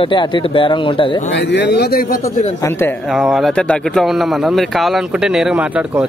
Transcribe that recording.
అటు ఇటు బేరంగా ఉంటుంది. అంతే. వాళ్ళైతే దగ్గరలో ఉన్నామన్నారు. మీరు కావాలనుకుంటే నేరుగా మాట్లాడుకోవచ్చు.